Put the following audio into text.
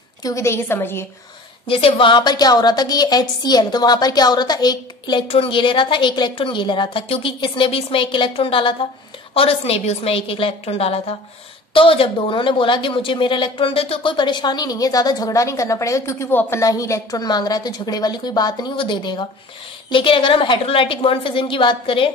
क्योंकि देखिए समझिए, जैसे वहां पर क्या हो रहा था कि ये HCl, तो वहां पर क्या हो रहा था, एक इलेक्ट्रॉन ये ले रहा था, एक इलेक्ट्रॉन ये ले रहा था, क्योंकि इसने भी इसमें एक इलेक्ट्रॉन डाला था और उसने भी उसमें एक इलेक्ट्रॉन डाला था। तो जब दोनों ने बोला कि मुझे मेरा इलेक्ट्रॉन दे, तो कोई परेशानी नहीं है, ज्यादा झगड़ा नहीं करना पड़ेगा, क्योंकि वो अपना ही इलेक्ट्रॉन मांग रहा है, तो झगड़े वाली कोई बात नहीं, वो दे देगा। लेकिन अगर हम heterolytic bond fission की बात करें।